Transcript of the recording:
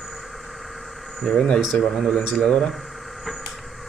Ya ven, ahí estoy bajando la ensiladora.